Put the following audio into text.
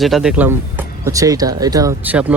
যেটা দেখলাম হচ্ছে এটা হচ্ছে আপনার।